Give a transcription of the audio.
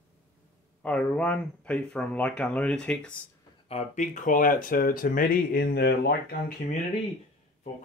Hi everyone, Pete from Light Gun Lunatics. A big call out to Mehdi in the light gun community for